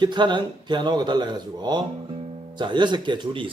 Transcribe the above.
기타는 피아노가 달라가지고 자, 6개 줄이.